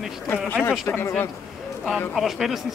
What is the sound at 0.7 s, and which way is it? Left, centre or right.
Speech, left.